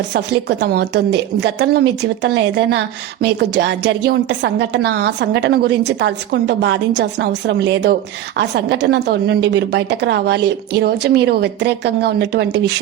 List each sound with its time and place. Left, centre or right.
0.1 s a woman's voice: right